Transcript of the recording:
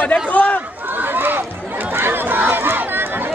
Để xuống.